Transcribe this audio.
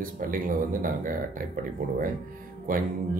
ஸ்பெல்லிங்கில் வந்து நாங்கள் டைப் பண்ணி போடுவேன். குவான்.